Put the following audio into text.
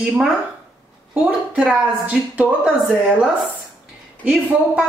Cima, por trás de todas elas, e vou